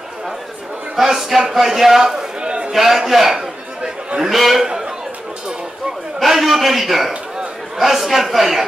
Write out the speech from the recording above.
Pascal Payat gagne le maillot de leader. Pascal Payat.